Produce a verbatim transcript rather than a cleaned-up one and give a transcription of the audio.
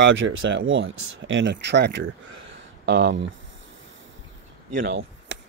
Projects at once and a tractor. Um, you know,